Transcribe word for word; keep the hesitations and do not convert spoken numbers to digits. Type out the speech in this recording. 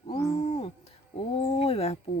อืมโอ้ยว่าปู่